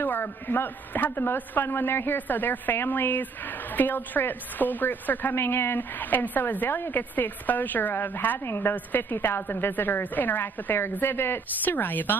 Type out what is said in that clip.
Who have the most fun when they're here, so their families, field trips, school groups are coming in, and so Azalea gets the exposure of having those 50,000 visitors interact with their exhibit. Soraya.